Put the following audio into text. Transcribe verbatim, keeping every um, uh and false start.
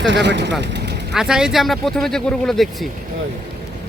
যাবে টোটাল। আচ্ছা, এই যে আমরা প্রথমে যে গরুগুলো দেখছি।